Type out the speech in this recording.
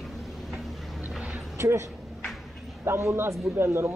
Чуєш? Там у нас буде нормально.